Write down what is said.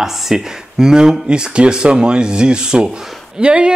Não esqueça mais isso. E aí.